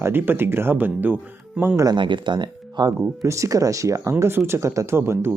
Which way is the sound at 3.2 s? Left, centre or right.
Right.